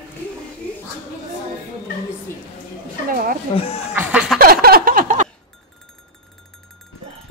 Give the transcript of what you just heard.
Ek gaan nou hardloop.